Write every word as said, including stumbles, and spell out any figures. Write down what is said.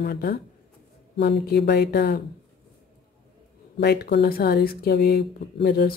అనమాట. మనకి బయట బయట కొన్న సారీస్కి అవి మిర్రర్స్.